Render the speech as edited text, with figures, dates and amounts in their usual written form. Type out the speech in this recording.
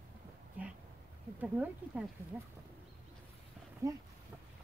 Gel. Gel, Gel. Ja.